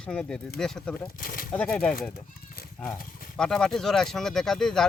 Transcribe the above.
সঙ্গে দিয়ে দিই, দিয়ে সত্য বেটা। আচ্ছা, এটা এটা এটা। হ্যাঁ, পাটা বাটি জোড়া একসঙ্গে দেখা দিই। যার।